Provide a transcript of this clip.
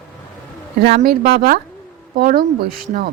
রামের বাবা পরম বৈষ্ণব।